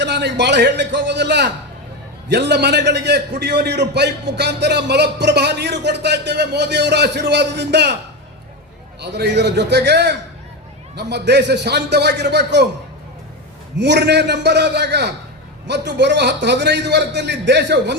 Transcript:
ನಾನೀಗ ಬಹಳ ಹೇಳಲಿಕ್ಕೆ ಹೋಗೋದಿಲ್ಲ. ಎಲ್ಲ ಮನೆಗಳಿಗೆ ಕುಡಿಯೋ ನೀರು ಪೈಪ್ ಮುಖಾಂತರ ಮಲಪ್ರಭಾ ನೀರು ಕೊಡ್ತಾ ಇದ್ದೇವೆ ಮೋದಿಯವರ ಆಶೀರ್ವಾದದಿಂದ. ಆದರೆ ಇದರ ಜೊತೆಗೆ ನಮ್ಮ ದೇಶ ಶಾಂತವಾಗಿರಬೇಕು. ಮೂರನೇ ನಂಬರ್ ಆದಾಗ ಮತ್ತು ಬರುವ 10-15 ವರ್ಷದಲ್ಲಿ ದೇಶ.